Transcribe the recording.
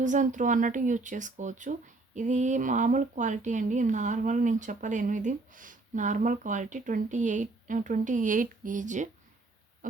Use and throw అన్నట్టు use చేసుకోవచ్చు. ఇది మామూలు క్వాలిటీ అండి, నార్మల్ నేను చెప్పలేను. ఇది normal quality 28 gauge.